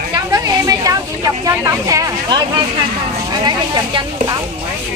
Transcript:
Trong đứng im hay cho chị chụp cho anh Tống nè. Để chị chụp cho anh Tống.